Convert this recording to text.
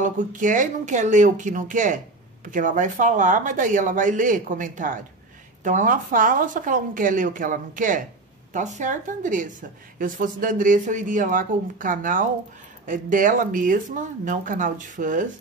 O que quer e não quer ler o que não quer. Porque ela vai falar, mas daí ela vai ler comentário. Então ela fala, só que ela não quer ler o que ela não quer. Tá certo, Andressa. Eu, se fosse da Andressa, eu iria lá com o canal dela mesma, não canal de fãs.